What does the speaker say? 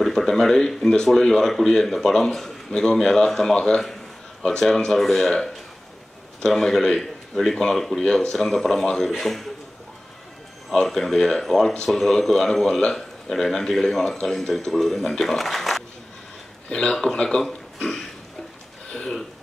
இப்படிப்பட்ட மேடை இந்த சூழலில் வரக்கூடிய இந்த படம் மிகவும் யதார்த்தமாக அவர் சேரன் சாருடைய திறமைகளை வெளிக்கொணரக்கூடிய ஒரு சிறந்த படமாக இருக்கும். அவருக்கு என்னுடைய வாழ்த்து சொல்கிற அளவுக்கு அனுபவம் இல்லை. என்னுடைய நன்றிகளையும் வணக்கங்களையும் தெரிவித்துக் கொள்கிறேன். நன்றி, வணக்கம். எல்லாருக்கும் வணக்கம்.